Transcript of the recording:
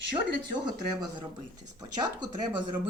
Що для цього треба зробити? Спочатку треба зробити.